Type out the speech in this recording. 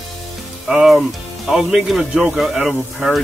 I was making a joke out of a parody.